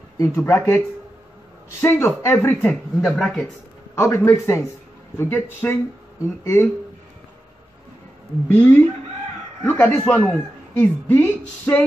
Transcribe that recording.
Into brackets, change of everything in the brackets. I hope it makes sense. So get change in A, B. Look at this one. Oh. Is B change?